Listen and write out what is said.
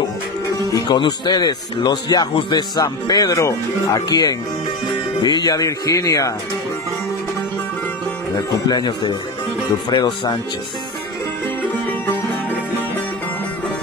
Y con ustedes, los Yajus de San Pedro, aquí en Villa Virginia, en el cumpleaños de Wilfredo Sánchez.